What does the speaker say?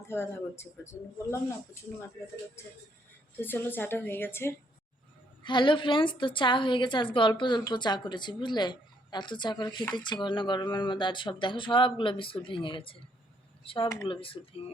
মাথা ব্যথা করছে প্রচণ্ড, বললাম না প্রচণ্ড মাথা ব্যথা করছে। তো চলো চাটা হয়ে গেছে। হ্যালো ফ্রেন্ডস, তো চা হয়ে গেছে। আজকে অল্প অল্প চা করেছি বুঝলে, এত চা করে খেতে ইচ্ছে করে না গরমের মধ্যে। আর সব দেখো সবগুলো বিস্কুট ভেঙে গেছে, সবগুলো বিস্কুট ভেঙে।